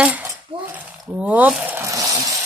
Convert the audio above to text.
Hop.